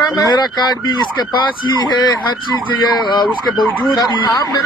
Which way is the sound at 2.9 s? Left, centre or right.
Left.